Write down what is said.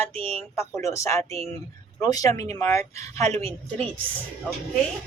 Ating pakulo sa ating Rosia Mini Mart Halloween treats. Okay?